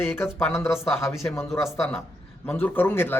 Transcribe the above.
एकच पानंद रस्ता हा विषय मंजूर असताना मंजूर करून घेतला.